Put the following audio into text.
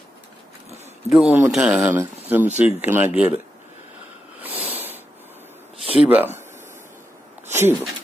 Do it one more time, honey. Let me see, can I get it? Sheba. Sheba.